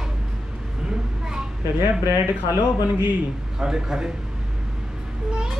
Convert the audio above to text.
कह रही है ब्रेड खा लो, बन गई। खा ले खा ले। नहीं।